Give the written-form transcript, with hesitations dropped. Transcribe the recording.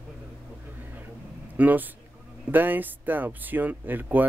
Nos da esta opción, el cual